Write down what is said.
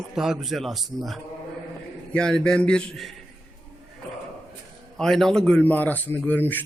Daha güzel aslında. Yani ben bir Aynalıgöl mağarasını görmüştüm.